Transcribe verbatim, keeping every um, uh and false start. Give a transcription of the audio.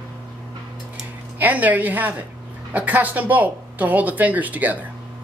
And there you have it, a custom bolt to hold the fingers together.